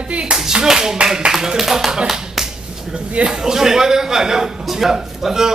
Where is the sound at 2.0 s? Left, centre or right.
Centre.